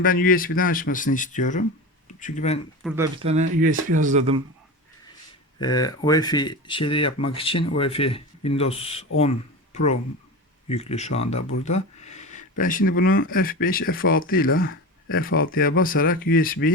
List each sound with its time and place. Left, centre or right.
0.0 s speech: left
2.8 s speech: centre
5.5 s speech: centre
10.7 s speech: centre